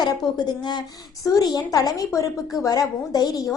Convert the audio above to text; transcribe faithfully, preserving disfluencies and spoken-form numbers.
வரப்போகுதுங்க. சூரியன் தலைமை பொறுப்புக்கு வரவும் தைரியம்.